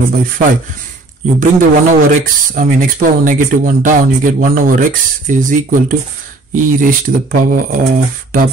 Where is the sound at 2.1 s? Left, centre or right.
Right.